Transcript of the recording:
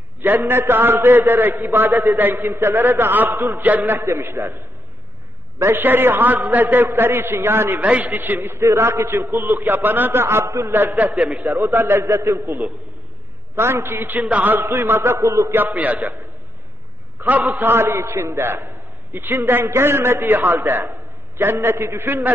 Cenneti arzu ederek ibadet eden kimselere de Abdül Cennet demişler. Beşeri haz ve zevkleri için, yani vecd için, istigrak için kulluk yapana da Abdül Lezzet demişler. O da lezzetin kulu. Sanki içinde haz duymasa kulluk yapmayacak. Kabız hali içinde, içinden gelmediği halde, cenneti düşünmediği